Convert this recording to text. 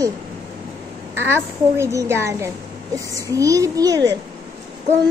Aap hoge din dan. Sfeer.